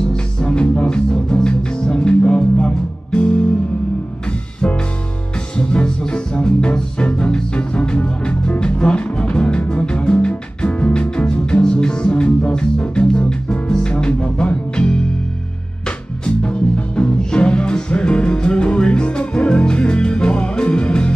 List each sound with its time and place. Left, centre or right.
0.0 s music: centre
5.6 s music: left
16.3 s music: left